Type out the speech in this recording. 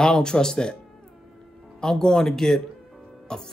I don't trust that. I'm going to get a